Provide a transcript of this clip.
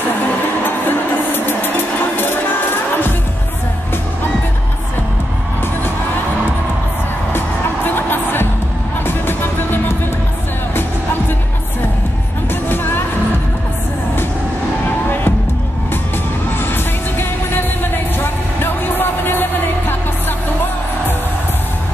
Change the game when that lemonade drop. Know you are when that lemonade pop. I stop the world.